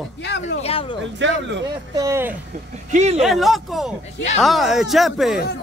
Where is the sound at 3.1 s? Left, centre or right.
Centre.